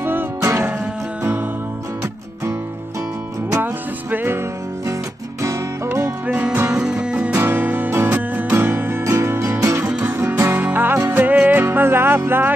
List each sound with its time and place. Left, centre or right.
0.0 s music: right
3.6 s music: right
5.9 s music: right
6.2 s music: right
7.3 s music: right
9.8 s music: centre
10.4 s music: right
11.2 s music: right